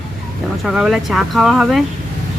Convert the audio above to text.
যেমন সকালবেলা চা খাওয়া হবে।